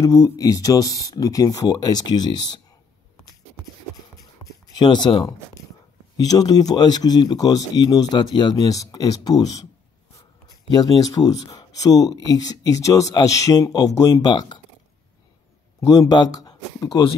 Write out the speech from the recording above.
Tinubu is just looking for excuses. You understand now? He's just looking for excuses because he knows that he has been exposed. He has been exposed. So it's just ashamed of going back. Going back because.